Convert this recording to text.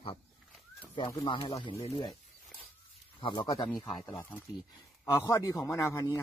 ครับ แซมขึ้นมาให้เราเห็นเรื่อยๆครับเราก็จะมีขายตลอดทั้งปีข้อดีของมะนาวพันธุ์นี้